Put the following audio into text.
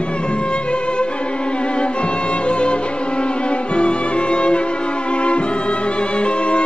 (no speech)